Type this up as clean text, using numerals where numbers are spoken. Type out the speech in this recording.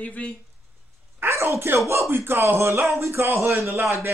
I don't care what we call her, long we call her in the lockdown.